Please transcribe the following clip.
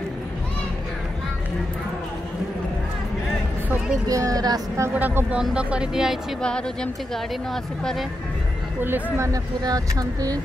ସବୁ ରାସ୍ତା ଗୁଡ଼ାକ ବନ୍ଦ କରି ଦିଆଯାଇଛି, ବାହାରୁ ଯେମିତି ଗାଡ଼ି ନ ଆସିପାରେ। ପୋଲିସ ମାନେ ପୁରା ଅଛନ୍ତି।